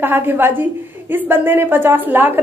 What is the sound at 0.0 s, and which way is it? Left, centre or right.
A woman's voice, right.